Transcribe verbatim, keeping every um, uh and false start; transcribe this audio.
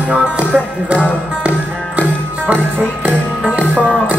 Your perspective out by taking me for.